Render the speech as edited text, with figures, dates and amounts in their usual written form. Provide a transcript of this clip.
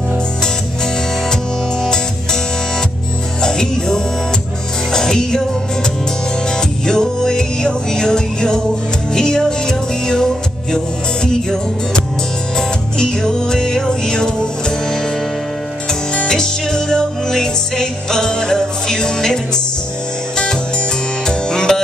Yo, yo, yo, yo, yo, yo, yo, yo, yo, yo, yo, yo, yo, yo. This should only take but a few minutes. But